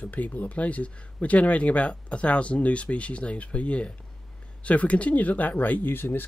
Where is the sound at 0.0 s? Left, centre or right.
Left.